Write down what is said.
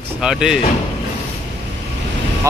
HD.